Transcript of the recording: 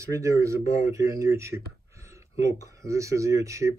This video is about your new chip. Look, this is your chip.